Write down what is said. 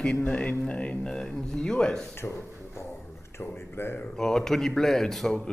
In the US. Or Tony Blair. Or Tony Blair in South.